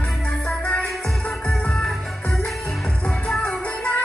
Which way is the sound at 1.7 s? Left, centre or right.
Centre.